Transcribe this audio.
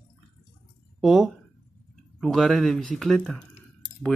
O lugares de bicicleta.